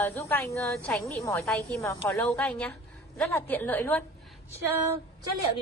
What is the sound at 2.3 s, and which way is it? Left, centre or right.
A woman's voice, centre.